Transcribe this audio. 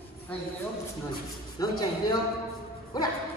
はい、いくよ。のんちゃんいくよ。ほら。